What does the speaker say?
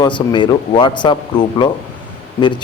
కోసం మీరు వాట్సాప్ గ్రూప్లో మీరు.